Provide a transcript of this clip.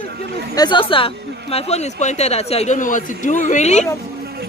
Esosa, my phone is pointed at you. I don't know what to do, really.